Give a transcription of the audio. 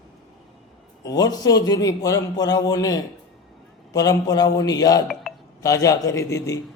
વર્ષો જૂની પરંપરાઓની યાદ તાજા કરી દીધી.